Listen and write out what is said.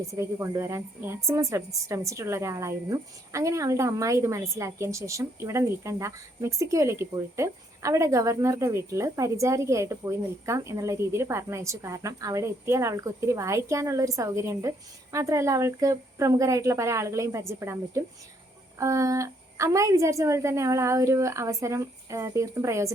ലേക്ക് കൊണ്ടുവരാൻ മാക്സിമം ശ്രമിച്ചിട്ടുള്ള ഒരാളായിരുന്നു. അങ്ങനെ അവളുടെ അമ്മായി ഇത് മനസ്സിലാക്കിയതിന് ശേഷം ഇവിടെ നിൽക്കണ്ട, മെക്സിക്കോയിലേക്ക് പോയിട്ട് അവിടെ ഗവർണറുടെ വീട്ടിൽ പരിചാരികയായിട്ട് പോയി നിൽക്കാം എന്നുള്ള രീതിയിൽ പറഞ്ഞയച്ചു. കാരണം അവിടെ എത്തിയാൽ അവൾക്ക് ഒത്തിരി വായിക്കാനുള്ളൊരു സൗകര്യമുണ്ട്. മാത്രമല്ല അവൾക്ക് പ്രമുഖരായിട്ടുള്ള പല ആളുകളെയും പരിചയപ്പെടാൻ പറ്റും. അമ്മായി വിചാരിച്ച പോലെ തന്നെ അവൾ ആ ഒരു അവസരം തീർത്തും പ്രയോജനം.